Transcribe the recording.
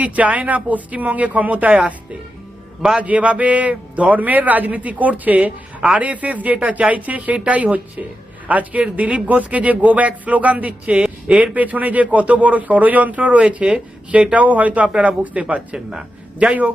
চায় না পশ্চিমবঙ্গে ক্ষমতায় আসতে, বা যেভাবে ধর্মের রাজনীতি করছে, আরএসএস যেটা চাইছে সেটাই হচ্ছে। আজকের দিলীপ ঘোষকে যে go back slogan দিচ্ছে, এর পেছনে যে কত বড় ষড়যন্ত্র রয়েছে সেটাও হয়তো আপনারা বুঝতে পারছেন না। যাই হোক।